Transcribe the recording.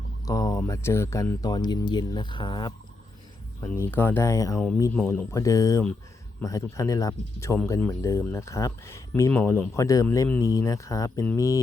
ก็มาเจอกันตอนเย็นๆนะครับ วันนี้ก็ได้เอามีดหมอหลวงพ่อเดิม มาให้ทุกท่านได้รับชมกันเหมือนเดิมนะครับ มีดหมอหลวงพ่อเดิมเล่มนี้นะครับ เป็นมีด